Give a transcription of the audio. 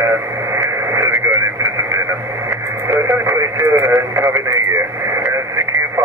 So we're going in for some dinner. So it's only pleased here and Happy New Year. And it's